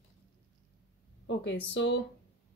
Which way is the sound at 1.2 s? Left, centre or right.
Left.